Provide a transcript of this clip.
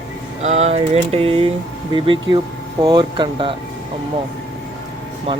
ఇవేంటి BBQ pork అంట. అమ్మో, మన.